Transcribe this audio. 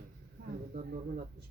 Yani bunlar normal 60.